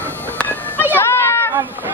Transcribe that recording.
Serve.